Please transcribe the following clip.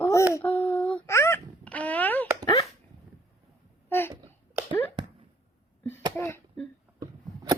Oh.